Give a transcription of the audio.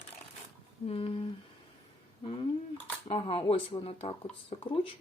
Ага, ось воно так от закручується.